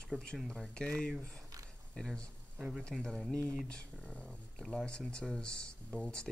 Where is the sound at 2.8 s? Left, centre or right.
Centre.